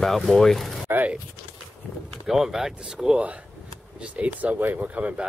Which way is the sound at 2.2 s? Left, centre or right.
Centre.